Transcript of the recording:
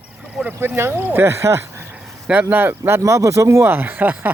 คือบ่ได้เป็นหยัง นัดหมอผสมงัว